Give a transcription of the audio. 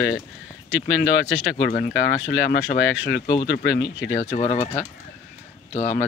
Treatment দেওয়ার চেষ্টা করবেন, কারণ আসলে আমরা সবাই আসলে কবুতর প্রেমী, সেটাই হচ্ছে বড় কথা। তো আমরা।